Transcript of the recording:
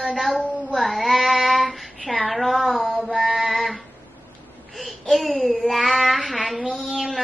ولا شرابا إلا حميما.